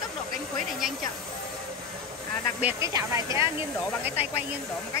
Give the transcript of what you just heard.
Tốc độ cánh khuấy này nhanh chậm. Đặc biệt cái chảo này sẽ nghiêng đổ bằng cái tay quay nghiêng đổ một cách.